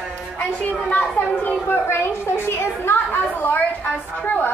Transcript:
And she's in that 17-foot range, so she is not as large as Trua.